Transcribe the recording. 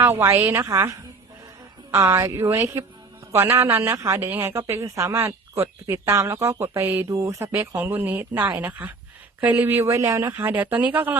ไว้นะคะ อยู่ในคลิปก่อนหน้านั้นนะคะ เดี๋ยวยังไงก็ไปสามารถกดติดตามแล้วก็กดไปดูสเปคของรุ่นนี้ได้นะคะ เคยรีวิวไว้แล้วนะคะ เดี๋ยวตอนนี้ก็กำลัง